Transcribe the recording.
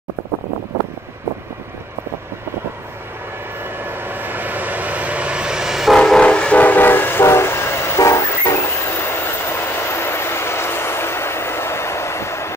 (no speech)